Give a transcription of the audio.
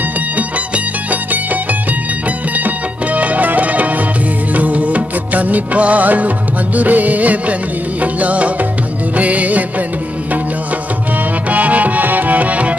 මගේ ලෝකෙ තනි පාලු අඳුරේ බැඳීලා, අඳුරේ බැඳීලා.